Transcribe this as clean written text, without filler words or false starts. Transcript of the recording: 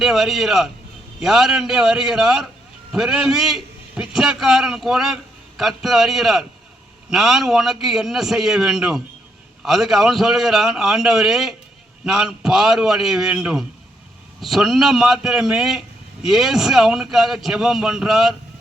வருகிறார். யாரண்டே வருகிறார்? பிறவி பிச்சைக்காரன் கூட கர்த்தர் வருகிறார். நான் உனக்கு என்ன செய்ய வேண்டும்? அதுக்கு அவன் சொல்கிறான், ஆண்டவரே, நான் பார்வையடைய வேண்டும். சொன்ன மாத்திரமே இயேசு அவனுக்காக ஜெபம் பண்றார்.